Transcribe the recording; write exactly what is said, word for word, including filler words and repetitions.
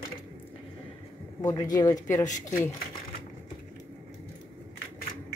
Буду делать пирожки.